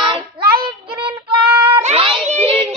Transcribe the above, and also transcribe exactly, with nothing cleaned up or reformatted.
Light green colour. Light green.